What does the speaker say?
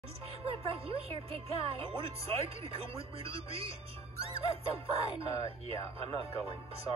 What brought you here, big guy? I wanted Saiki to come with me to the beach. That's so fun! Yeah, I'm not going. Sorry.